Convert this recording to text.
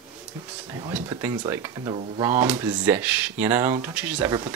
Oops, I always put things like in the wrong position, you know? Don't you just ever put